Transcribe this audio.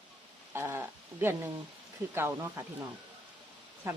เดือนหนึ่งคือเก่าเนาะค่ะพี่น้อง